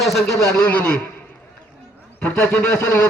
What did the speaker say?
संख्या लागली गेली. पुढचा चेंडू असेल.